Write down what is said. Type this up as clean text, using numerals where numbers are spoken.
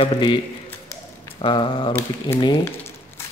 Beli Rubik ini.